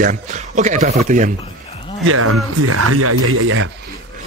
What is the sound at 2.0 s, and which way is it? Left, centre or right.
Speech, right.